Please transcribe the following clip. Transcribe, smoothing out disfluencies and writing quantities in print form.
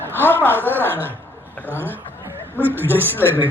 हा माझा राणा. राणा, मी तुझ्याशी लग्न.